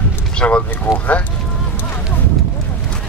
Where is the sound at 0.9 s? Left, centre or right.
Left.